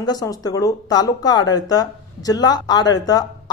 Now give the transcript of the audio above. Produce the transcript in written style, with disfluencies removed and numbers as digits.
ಸಂಘ ಸಂಸ್ಥೆಗಳು, ತಾಲೂಕಾ ಆಡಳಿತ, ಜಿಲ್ಲಾ ಆಡಳಿತ.